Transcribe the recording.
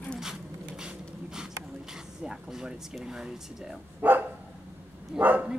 You can tell exactly what it's getting ready to do. Yeah, and